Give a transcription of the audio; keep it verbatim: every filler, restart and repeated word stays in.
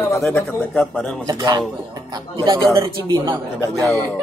Katanya dekat-dekat padahal masih dekat, jauh. Dekat. Tidak jauh dari Cibinong. Tidak jauh.